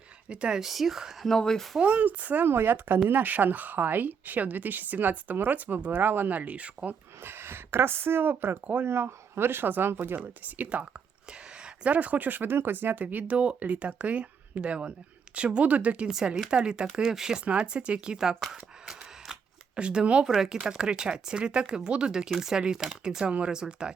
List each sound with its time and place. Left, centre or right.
0.3 s speech: centre
0.6 s speech: centre
1.3 s speech: centre
1.8 s a woman's voice: right
2.5 s a woman's voice: right
7.2 s a woman's voice: right
8.9 s speech: right
10.4 s a woman's voice: right
11.3 s a sound: centre
11.9 s speech: right; by 17.4 s centre
17.4 s speech: right
18.9 s camera: centre
20.2 s speech: centre